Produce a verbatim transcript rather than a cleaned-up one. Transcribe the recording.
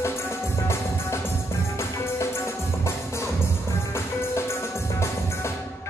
(no speech)